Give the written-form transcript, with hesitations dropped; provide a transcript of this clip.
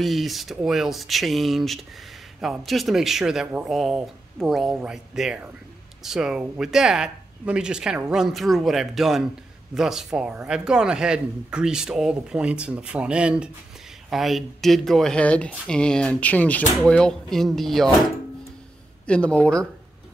Greased, oils changed, just to make sure that we're all right there. So with that, let me just kind of run through what I've done thus far. I've gone ahead and greased all the points in the front end. I did go ahead and change the oil in the motor.